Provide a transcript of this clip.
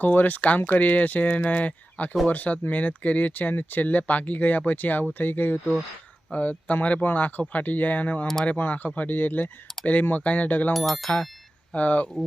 આખો વર્ષ કામ કરીએ છીએ અને આખો વરસાદ મહેનત કરીએ છીએ અને છેલ્લે પાકી ગયા પછી આવું થઈ ગયું તો તમારે પણ આંખો ફાટી જાય અને અમારે પણ આંખો ફાટી જાય. એટલે પેલી મકાઈના ઢગલા હું આખા.